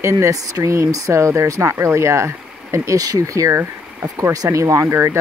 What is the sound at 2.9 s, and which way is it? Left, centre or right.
Speech, right.